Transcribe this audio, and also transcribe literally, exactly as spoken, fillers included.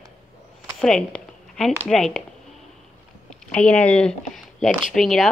front and right. Again, I'll let's bring it up.